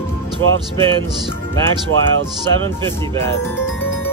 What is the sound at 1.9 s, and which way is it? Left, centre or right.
Speech, right.